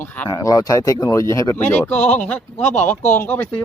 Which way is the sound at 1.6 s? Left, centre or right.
Left.